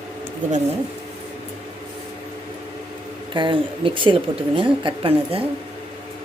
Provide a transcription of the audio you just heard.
இது பாருங்க, கிழங்கு மிக்சியில் போட்டுக்கின்னு கட் பண்ணதை.